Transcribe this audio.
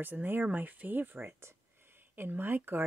And they are my favorite. In my garden.